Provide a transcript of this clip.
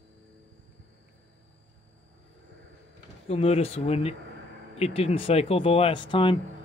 You'll notice when it didn't cycle the last time,